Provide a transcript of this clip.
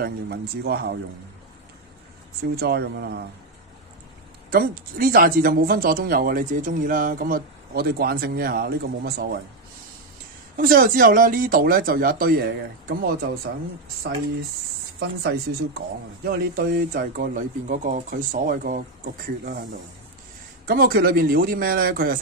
象形文字嗰個效用，消災咁樣啦。咁呢紮字就冇分左中右啊，你自己中意啦。咁啊，我哋慣性啫嚇，呢個冇乜所謂。咁寫咗之後咧，呢度咧就有一堆嘢嘅，咁我就想細分細少少講啊，因為呢堆就係個裏邊嗰個佢所謂個訣啦喺度。咁個訣裏邊撩啲咩咧？佢就